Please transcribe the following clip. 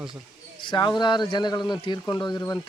ಸಾವಿರಾರು ಜನಗಳನ್ನು ತೀರ್ಕೊಂಡು ಹೋಗಿರುವಂಥ.